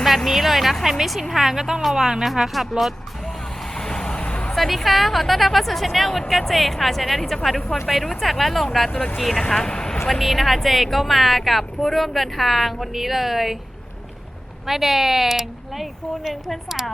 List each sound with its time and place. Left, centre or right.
0.3 s speech: centre
2.2 s speech: centre
3.8 s vehicle: centre
4.2 s vehicle: left
4.5 s speech: centre
9.6 s vehicle: centre
10.1 s speech: centre
14.7 s a woman's voice: centre